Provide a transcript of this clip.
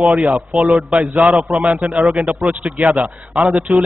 Warrior, followed by Czar of Romance and Arrogant Approach together. Another 2